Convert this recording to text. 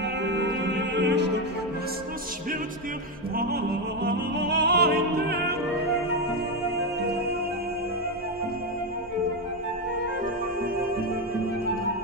Was das Schwert der Feinde.